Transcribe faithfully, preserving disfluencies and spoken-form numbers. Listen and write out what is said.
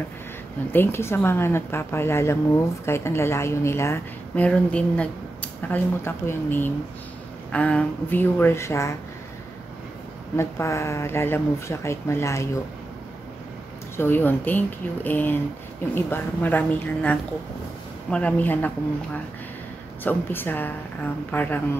Yun, thank you sa mga nagpapalalamove kahit ang lalayo nila. Meron din nag, nakalimutan ko yung name. Um, viewer siya. Nagpa-Lalamove siya kahit malayo. So, yun. Thank you. And yung iba, maramihan na ako. Maramihan na kumuha. Sa umpisa, um, parang